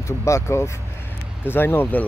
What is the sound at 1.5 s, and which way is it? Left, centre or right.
Speech, left.